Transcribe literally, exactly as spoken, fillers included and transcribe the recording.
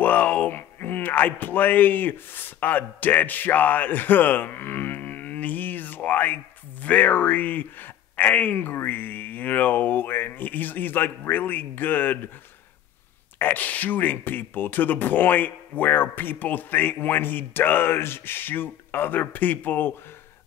Well, I play a Deadshot. He's like very angry, you know, and he's he's like really good at shooting people to the point where people think when he does shoot other people,